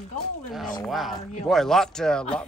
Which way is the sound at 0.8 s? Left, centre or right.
Centre.